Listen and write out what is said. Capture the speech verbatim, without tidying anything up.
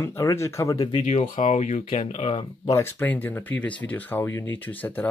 I already covered the video how you can, um, well, I explained in the previous videos how you need to set it up.